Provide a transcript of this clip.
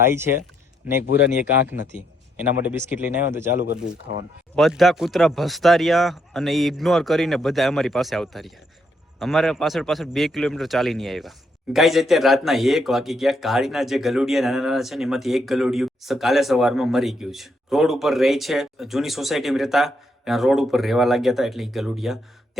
ભાઈ છે ને એક ભૂરાની એક આંખ નથી, એના માટે બિસ્કિટ લઈને આવ્યો તો ચાલુ કરી દીધું ખાવાનું. બધા કૂતરા ભસતા રહ્યા અને એ ઇગ્નોર કરીને બધા અમારી પાસે આવતા રહ્યા. અમારે પાછળ પાછળ 2 કિલોમીટર ચાલીને આવ્યા. ગાઈઝ, અત્યારે રાતના 1 વાગી ગયા. કાળીના જે ગલુડિયા નાના નાના છે ને, એમાંથી એક ગલુડિયું કાલે સવારમાં મરી ગયું છે. રોડ ઉપર રહે છે, જૂની સોસાયટીમાં રહેતા, એના રોડ ઉપર રહેવા લાગ્યા હતા એટલે એ ગલુડિયા.